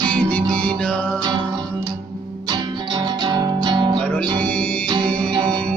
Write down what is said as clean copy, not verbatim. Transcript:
Divina. Carolina.